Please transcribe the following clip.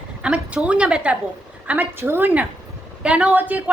আমার ছৌ না বেটাবো, আমার ছৌ না। কেন হচ্ছে?